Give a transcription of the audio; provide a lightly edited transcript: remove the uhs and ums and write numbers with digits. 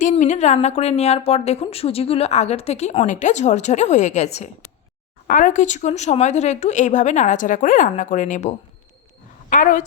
3 minute রান্না করে নেওয়ার পর দেখুন সুজিগুলো আগের থেকেই অনেকটা ঝরঝরে হয়ে গেছে। আরও কিছুক্ষণ সময় ধরে একটু এইভাবে নাড়াচাড়া করে রান্না করে নেব। আরও।